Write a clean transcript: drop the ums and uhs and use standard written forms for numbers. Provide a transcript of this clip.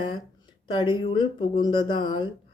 தடியுள் புகுந்ததால்.